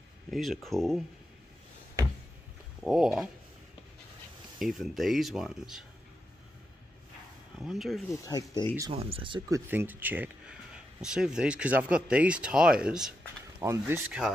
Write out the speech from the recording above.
These are cool. Or even these ones. I wonder if it'll take these ones. That's a good thing to check. We'll see if these, because I've got these tires on this car.